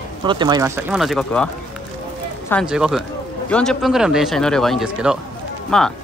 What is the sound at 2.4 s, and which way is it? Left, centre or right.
Speech, centre.